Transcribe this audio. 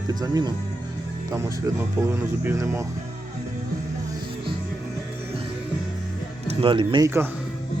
Під заміну. Там ось видно, половину зубів нема. Далі мийка.